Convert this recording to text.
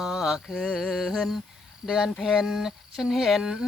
คืน เดือนเพ็ญฉันเห็น